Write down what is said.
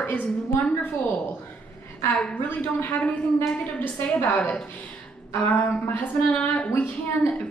Is wonderful. I really don't have anything negative to say about it. My husband and I, we can